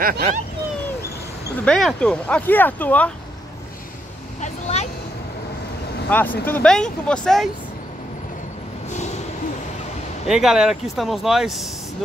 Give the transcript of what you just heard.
Tudo bem, Arthur? Aqui, Arthur, ó. Faz o like. Ah, sim, tudo bem com vocês? E aí, galera, aqui estamos nós.